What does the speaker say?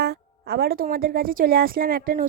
আবারও তোমাদের কাছে চলে আসলাম একটা।